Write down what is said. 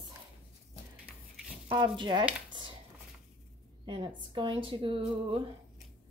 Object, and it's going to